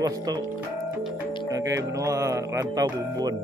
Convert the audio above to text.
Terus tu ngagai menua Rantau Bumbun.